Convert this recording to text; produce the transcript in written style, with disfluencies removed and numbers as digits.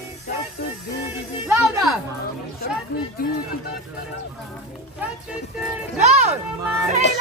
Louder! No! Say.